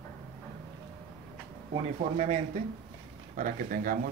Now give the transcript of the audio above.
Uniformemente para que tengamos.